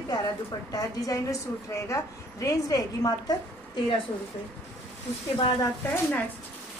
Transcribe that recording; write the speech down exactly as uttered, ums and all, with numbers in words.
प्यारा दुपट्टा है, designer suit रहेगा। रेंज रहेगी मात्र तेरह सौ रुपये। उसके बाद आता है नेक्स्ट।